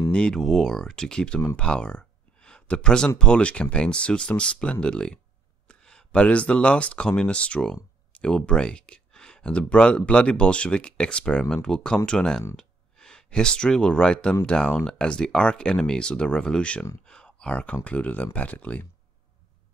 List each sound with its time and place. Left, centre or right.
0.1 s speech: left
0.4 s speech: centre
1.6 s a sound: centre
3.2 s speech: centre
17.0 s a sound: centre
17.8 s speech: left